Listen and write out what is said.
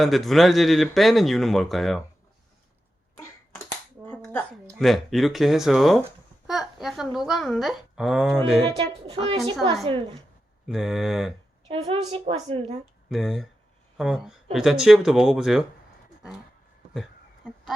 근데 눈알 젤리를 빼는 이유는 뭘까요? 됐다. 네, 이렇게 해서 약간 녹았는데? 아, 네. 살짝 손을 씻고 괜찮아요. 왔습니다. 네. 저는 손 씻고 왔습니다. 네. 한번 일단 치애부터 먹어보세요. 네. 됐다.